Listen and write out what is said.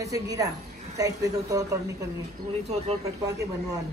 ऐसे गिरा साइड पे तो थोड़ा थोड़ा निकल गई, तो बोली थोड़ा थोड़ा कटवा के बनवा लो।